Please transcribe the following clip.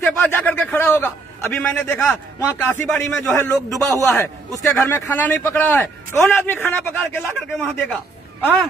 के पास जाकर के खड़ा होगा। अभी मैंने देखा वहाँ काशीबाड़ी में जो है लोग डूबा हुआ है, उसके घर में खाना नहीं पकड़ा है, कौन आदमी खाना पका के ला करके वहां देगा?